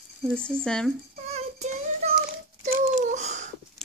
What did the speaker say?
This is them.